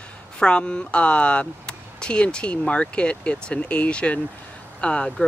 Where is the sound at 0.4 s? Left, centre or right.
Centre.